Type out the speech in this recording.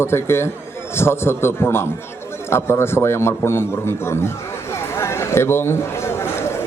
থেকে সশত প্রণাম। আপনারা সবাই আমার প্রণাম গ্রহণ করুন। এবং